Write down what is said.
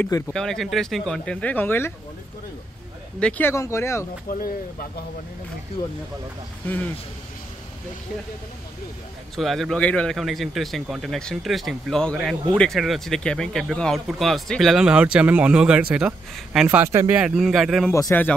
କରି next interesting କଣ୍ଟେଣ୍ଟରେ। କ'ଣ କହିଲେ? ଦେଖିବା କ'ଣ କରିବା ଆଉ। ନକଲେ ବାଗ ହବନି, ମିଟିବନି କଲରଟା। ଦେଖିବା। ସୋ ଆଜି ବ୍ଲଗ୍ ଏଇଠି ଦେଖା next interesting content, next interesting blog, and ବହୁତ ଏକ୍ସାଇଟେଡ୍ ଅଛି ଦେଖିବା ପାଇଁ କେବେ କ'ଣ ଆଉଟପୁଟ୍ କ'ଣ ଆସୁଛି। ଫିଲହାଲ ଆମେ ବାହାରୁଛୁ ଆମେ ମନୋ ଗାଡ଼ି ସହିତ, and first time B admin ଗାଡ଼ିରେ ଆମେ ବସିବା ଯାଉ।